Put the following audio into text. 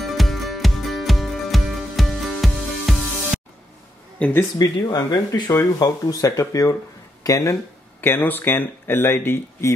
In this video, I'm going to show you how to set up your Canon CanoScan LID